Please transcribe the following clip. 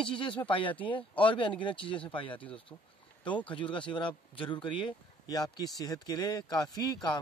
चीज़ें इसमें पाई जाती हैं और भी अनगिनत चीज़ें इसमें पाई जाती हैं दोस्तों। तो खजूर का सेवन आप ज़रूर करिए, ये आपकी सेहत के लिए काफ़ी काम।